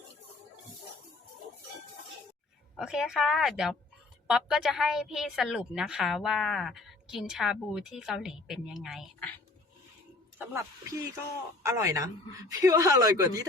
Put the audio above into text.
โอเคค่ะ เดี๋ยวป๊อปก็จะให้พี่สรุปนะคะว่ากินชาบูที่เกาหลีเป็นยังไงอ่ะ สำหรับพี่ก็อร่อยนะ พี่ว่าอร่อยกว่าที่